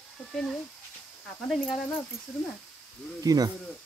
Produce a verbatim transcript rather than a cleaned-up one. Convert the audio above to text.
छोप्यो नि हो, हात मात्रै निकाल ल सुरुमा। किन?